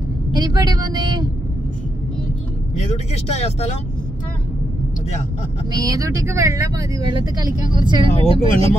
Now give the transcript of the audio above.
ഇനിയിപ്പോ എവിടെ പോന്നേ? മേതുട്ടിക്ക് ഇഷ്ടായ സ്ഥലം? മേതുട്ടിക്ക് വെള്ളം മതി, വെള്ളത്തിൽ കളിക്കാൻ കുറച്ചു നേരം. വെള്ളം.